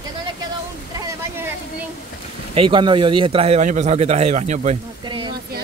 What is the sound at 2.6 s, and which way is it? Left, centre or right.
A man's voice, right.